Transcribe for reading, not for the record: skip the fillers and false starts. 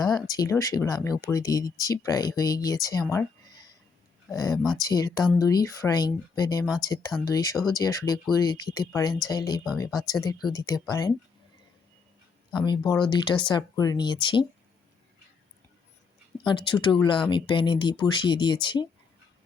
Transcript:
ছিল সেগুলো আমি উপরে দিয়ে দিচ্ছি। প্রায় হয়ে গিয়েছে আমার মাছের তান্দুরি। ফ্রাইং প্যানে মাছের তান্দুরি সহজে আসলে করে খেতে পারেন, চাইলে এভাবে বাচ্চাদেরকেও দিতে পারেন। আমি বড় দুইটা সার্ভ করে নিয়েছি, আর ছোটোগুলো আমি প্যানে দিয়ে বসিয়ে দিয়েছি।